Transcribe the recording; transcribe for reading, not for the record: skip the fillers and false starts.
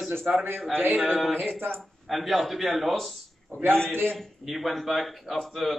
Fullu starfi og Geir er búinn að hitta. And Bjarte Bjellås. Og Bjarti. He went back after.